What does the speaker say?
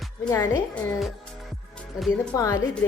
അപ്പോൾ ഞാൻ അതിൽ നിന്ന് പാല്.